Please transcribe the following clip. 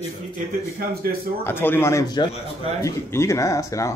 If it becomes disorderly, I told you my name's Jeff. Okay. You can ask, and I don't